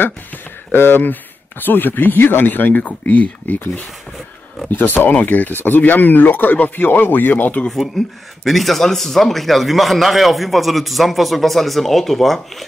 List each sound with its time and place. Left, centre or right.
0.7 s speech: left
8.0 s a man's voice: centre